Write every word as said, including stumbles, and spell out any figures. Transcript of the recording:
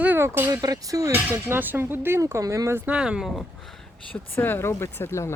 Особливо, коли працюють над нашим будинком, і ми знаємо, що це робиться для нас.